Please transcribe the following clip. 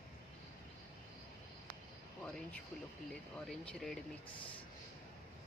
Orange फुलं फुललेत, orange red mix.